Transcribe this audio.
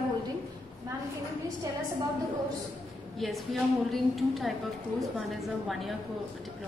Holding. Ma'am, can you please tell us about the course? Yes, we are holding two type of course. One is a 1-year diploma.